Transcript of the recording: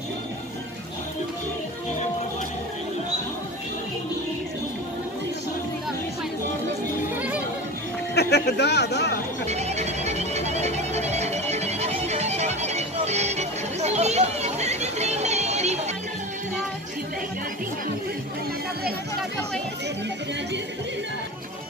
Da, da.